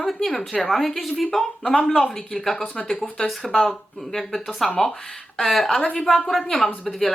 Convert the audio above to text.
Nawet nie wiem, czy ja mam jakieś Wibo? No mam Lovely kilka kosmetyków, to jest chyba jakby to samo, ale Wibo akurat nie mam zbyt wiele.